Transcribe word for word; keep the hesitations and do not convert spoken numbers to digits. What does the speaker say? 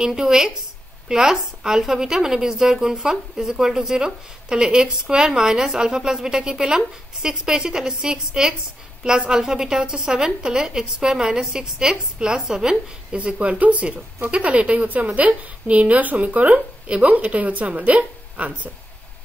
Into x plus alpha beta মানে বীজদ্বয়ের গুণফল is equal to zero. তাহলে x square minus alpha plus beta কি পেলাম? সিক্স পেয়েছি। তাহলে six x plus alpha beta হচ্ছে সেভেন, তাহলে x square minus six x plus seven is equal to zero. Okay, তাহলে এটাই হচ্ছে আমাদের নির্ণয় সমীকরণ এবং এটাই হচ্ছে আমাদের আনসার।